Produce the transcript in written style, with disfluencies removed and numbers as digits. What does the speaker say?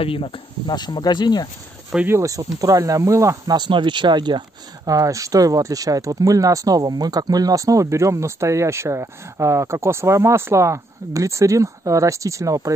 Новинок в нашем магазине появилось вот натуральное мыло на основе чаги. Что его отличает? Вот мыльная основа. Мы как мыльную основу берем настоящее кокосовое масло, глицерин растительного